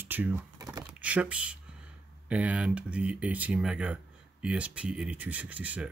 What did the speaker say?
Two chips and the ATmega ESP8266.